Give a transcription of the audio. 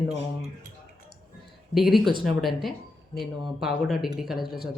నేను డిగ్రీకి వచ్చినప్పుడు అంటే నేను పావగడ డిగ్రీ కాలేజ్లో.